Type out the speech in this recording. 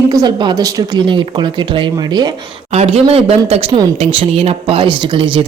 Sync ಸ್ವಲ್ಪ ಆದಷ್ಟು ಕ್ಲೀನಾಗಿ ಇಟ್ಕೊಳ್ಳೋಕ್ಕೆ ಟ್ರೈ ಮಾಡಿ. ಅಡುಗೆ ಮನೆಗೆ ಬಂದ ತಕ್ಷಣ ಒಂದು ಟೆನ್ಷನ್, ಏನಪ್ಪ ಇಷ್ಟು ಗಲೀಜಿದೆ.